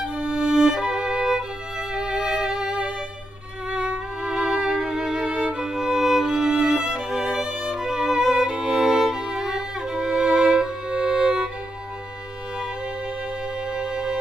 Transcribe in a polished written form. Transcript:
(no speech)